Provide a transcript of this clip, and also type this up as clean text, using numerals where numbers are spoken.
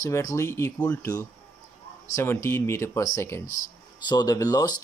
Approximately equal to 17 meter per second. So the velocity